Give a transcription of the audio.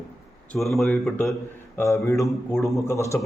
ചൂരൽമലയിൽപ്പെട്ട് വീടും കൂടും ഒക്കെ നഷ്ടപ്പെട്ടു.